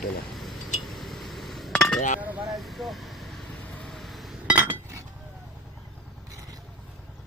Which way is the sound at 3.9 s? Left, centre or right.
Centre.